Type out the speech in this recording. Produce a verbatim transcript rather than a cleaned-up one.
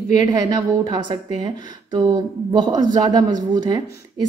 Wait है ना वो उठा सकते हैं, तो बहुत ज़्यादा मजबूत हैं। इस।